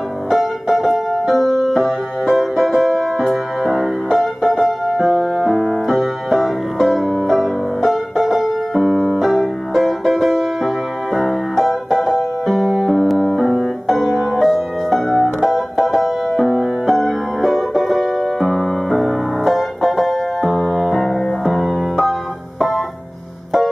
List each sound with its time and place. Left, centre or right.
0.3 s music: centre
8.8 s piano: centre
11.1 s music: centre
18.2 s piano: centre
20.8 s music: centre